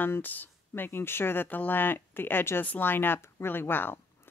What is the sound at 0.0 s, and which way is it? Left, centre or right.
Speech, left.